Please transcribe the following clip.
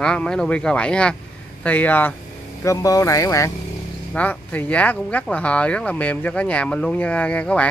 Đó, máy Novi K7 ha. Thì combo này các bạn, đó thì giá cũng rất là hời, rất là mềm cho cả nhà mình luôn nha các bạn.